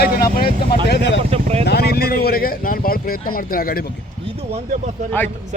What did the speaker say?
ಆಯ್ತು, ನಾನು ಪ್ರಯತ್ನ ಮಾಡ್ತೇನೆ ಹೇಳ್ದೆ. ನಾನು ಇಲ್ಲಿರುವವರೆಗೆ ನಾನು ಭಾಳ ಪ್ರಯತ್ನ ಮಾಡ್ತೇನೆ ಆ ಗಾಡಿ ಬಗ್ಗೆ. ಇದು ಒಂದೇ ಬಸ್. ಆಯ್ತು.